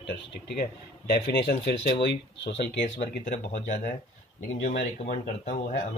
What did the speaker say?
Characteristic, ठीक है। Definition फिर से वही social case work की तरह बहुत ज़्यादा है, लेकिन जो मैं रिकमेंड करता हूँ वो है।